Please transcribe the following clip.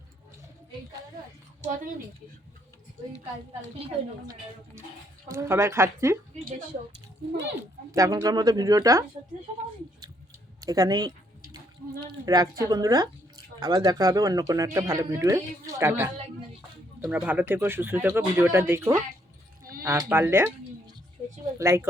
সবাই খাচ্ছি। তো এখনকার মতো ভিডিওটা এখানেই রাখছি বন্ধুরা। আবার দেখা হবে অন্য কোনো একটা ভালো ভিডিও। টাটা। তোমরা ভালো থেকো, সুস্থ থেকো, ভিডিওটা দেখো আর পারলে লাইক।